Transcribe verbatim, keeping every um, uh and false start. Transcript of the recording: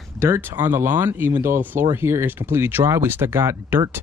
Dirt on the lawn, even though the floor here is completely dry, we still got dirt.